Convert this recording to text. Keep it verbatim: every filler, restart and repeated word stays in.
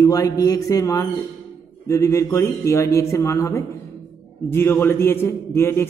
Dy dx এর মান যদি বের করি, ডিওয়াই ডিএক্স এর মান হবে জিরো বলে দিয়েছে। Dy dx.